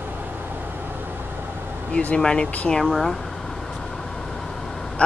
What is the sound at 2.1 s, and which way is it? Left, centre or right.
Speech, centre.